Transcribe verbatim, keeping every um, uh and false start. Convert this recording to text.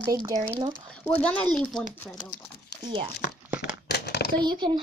Big Dairy Milk. We're gonna leave one Freddo bar. Yeah. So you can.